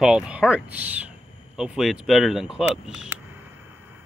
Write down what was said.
Called Hearts. Hopefully it's better than clubs.